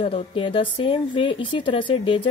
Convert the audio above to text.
ज़्यादा होती हैं। The same way, इसी तरह से डेजर्ट।